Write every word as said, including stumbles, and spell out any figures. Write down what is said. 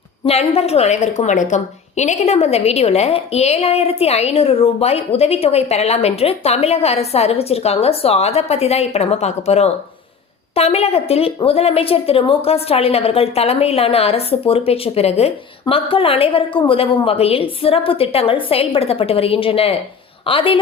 நண்பர்கள் அனைவருக்கும் வணக்கம். இன்னைக்கு நம்ம இந்த வீடியோல ஏழாயிரத்தி ஐநூறு ரூபாய் உதவித்தொகை பெறலாம் என்று தமிழக அரசு அறிவிச்சிருக்காங்க. ஸோ அதை பத்தி தான் இப்போ நம்ம பார்க்க போறோம். தமிழகத்தில் முதலமைச்சர் திரு மு க ஸ்டாலின் அவர்கள் தலைமையிலான அரசு பொறுப்பேற்ற பிறகு மக்கள் அனைவருக்கும் உதவும் வகையில் சிறப்பு திட்டங்கள் செயல்படுத்தப்பட்டு வருகின்றன. அதிலும்.